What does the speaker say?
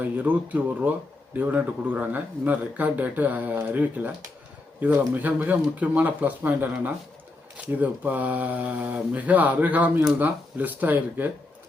21 ரூபா டிவிடெண்ட் கொடுக்குறாங்க. இன்னும் ரெக்கார்ட் டேட்டு அறிவிக்கலை. இதில் மிக மிக முக்கியமான ப்ளஸ் பாயிண்ட் என்னென்னா, இது இப்போ மிக அருகாமையில் தான் லிஸ்ட் ஆகிருக்கு.